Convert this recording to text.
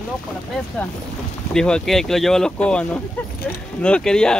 Loco la pesca. Dijo aquel que lo llevó a los cóbanos. No quería.